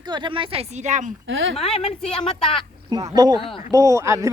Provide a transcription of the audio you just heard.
เกิดทำไมใส่สีดำ ไม่ มันสีอมตะ บ่ฮู้ อาจสิ